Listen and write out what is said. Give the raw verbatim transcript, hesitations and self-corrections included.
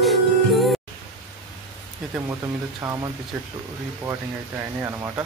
అయితే మొత్తం మీద చామంతి చెట్లు రీపాటింగ్ అయితే అయినాయి అనమాట.